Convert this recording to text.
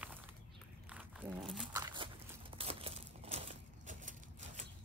Kaya.